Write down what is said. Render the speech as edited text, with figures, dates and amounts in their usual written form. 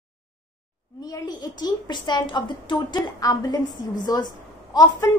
Nearly 18% of the total ambulance users often